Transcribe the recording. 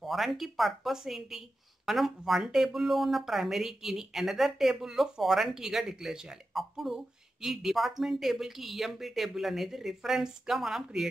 Foreign key purpose ఏంటి? మనం one టేబుల్లో ఉన్న ప్రైమరీ కీని అనదర్ టేబుల్లో ఫారెన్ కీగా డిక్లేర్ చేయాలి. అప్పుడు ఈ డిపార్ట్మెంట్ టేబుల్కి ఈఎంపీ టేబుల్ అనేది రిఫరెన్స్గా మనం క్రియేట్.